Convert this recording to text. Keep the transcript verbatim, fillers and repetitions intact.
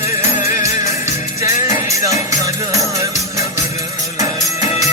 Ceylanların pınarı.